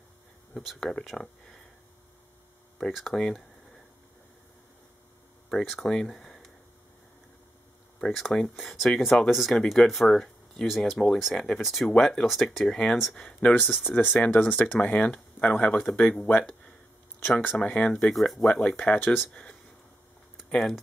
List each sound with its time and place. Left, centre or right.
0.6 s speech: centre
2.8 s speech: centre
5.5 s speech: centre
8.1 s speech: centre
13.2 s speech: centre
13.8 s speech: left
14.1 s speech: centre
14.5 s speech: left
17.6 s speech: centre
18.1 s speech: centre
18.5 s speech: centre
18.8 s speech: left
20.4 s speech: centre